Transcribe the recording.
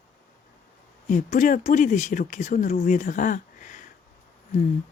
예, 뿌리듯이 이렇게 손으로 위에다가.